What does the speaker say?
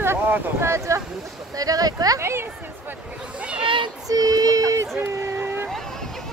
자, 좋아. 내려갈 거야? 치즈.